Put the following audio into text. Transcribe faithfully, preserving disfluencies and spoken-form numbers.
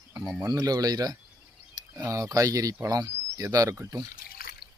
நம்ம மண்ணில் விளையிற காய்கறி, பழம் எதாக இருக்கட்டும்.